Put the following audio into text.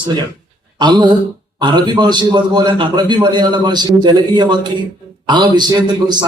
അന്ന് അറബി ഭാഷയും അതുപോലെ അറബി മലയാള ഭാഷയും ജനകീയമാക്കി ആ വിഷയത്തിൽ ഒരു.